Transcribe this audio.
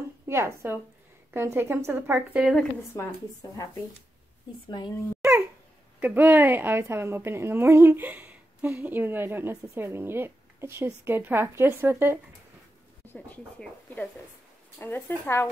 Yeah, so gonna take him to the park today. Look at the smile. He's so happy. He's smiling. Good boy. I always have him open it in the morning, even though I don't necessarily need it. It's just good practice with it. She's here. He does this. And this is how